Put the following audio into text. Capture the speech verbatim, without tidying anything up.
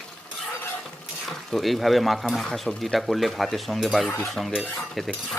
তো এইভাবে মাখা মাখা সবজিটা করলে ভাতের সঙ্গে বা রুটির সঙ্গে খেতে।